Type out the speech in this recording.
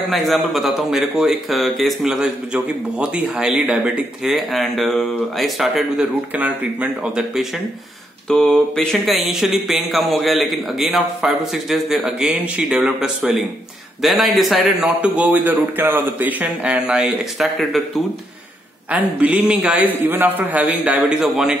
अपना एग्जाम्पल बताता हूँ। मेरे को एक केस मिला था जो कि बहुत ही हाईली डायबिटिक थे and I started with root canal treatment of that patient. तो पेशेंट का इनिशियली पेन कम हो गया, लेकिन again after 5 to 6 days there again she developed a swelling. Then I decided not to go with the root canal of the patient and I extracted the tooth. And believe me guys, even after having diabetes of 180